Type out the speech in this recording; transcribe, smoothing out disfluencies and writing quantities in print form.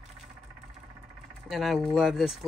And I love this glue.